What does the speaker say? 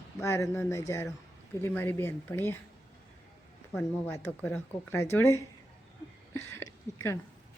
બહારનો નજારો. પેલી મારી બેનપણી ફોનમાં વાતો કરે કોકના જોડે. ઈકણ.